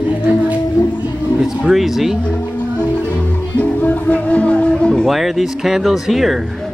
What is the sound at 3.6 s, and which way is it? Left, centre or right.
Music, left.